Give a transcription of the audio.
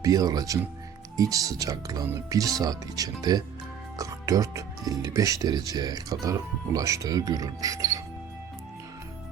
Bir aracın iç sıcaklığını bir saat içinde 44-55 dereceye kadar ulaştığı görülmüştür.